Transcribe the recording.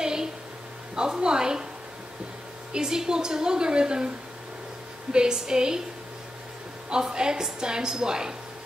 A of y is equal to logarithm base a of x times y.